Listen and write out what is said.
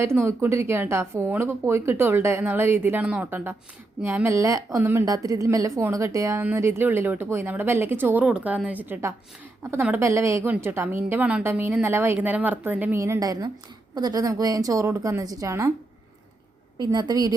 ആയിട്ട് നോക്കിക്കൊണ്ടിരിക്കുകയാണ് കേട്ടോ. ഫോൺ ഇപ്പോൾ പോയി കിട്ടും അവളുടെ എന്നുള്ള രീതിയിലാണ് നോട്ടം കേട്ടോ. ഞാൻ മെല്ലെ ഒന്നും മിണ്ടാത്ത രീതിയിൽ മെല്ലെ ഫോൺ കട്ട് ചെയ്യാവുന്ന രീതിയിൽ ഉള്ളിലോട്ട് പോയി. നമ്മുടെ ബെല്ലയ്ക്ക് ചോറ് കൊടുക്കാമെന്ന് വെച്ചിട്ടാ. അപ്പോൾ നമ്മുടെ ബെല്ല വേഗം ഒണിച്ചു കേട്ടോ. മീനിന്റെ മണം കേട്ടോ. മീൻ ഇന്നലെ വൈകുന്നേരം വറുത്തതിന്റെ മീനുണ്ടായിരുന്നു. അപ്പോൾ തൊട്ട് നമുക്ക് വേഗം ചോറ് കൊടുക്കാമെന്ന് വെച്ചിട്ടാണ്. ഇന്നത്തെ വീഡിയോ.